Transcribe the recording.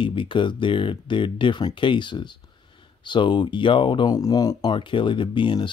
Because they're different cases. So y'all don't want R. Kelly to be in the